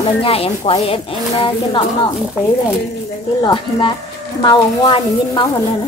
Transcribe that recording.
Là nhà em quay em cái nọn nọn tế này, cái loại mà màu ở ngoài thì nhìn màu hơn.